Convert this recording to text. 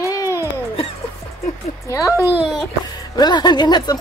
Yummy. Milan, you're not supposed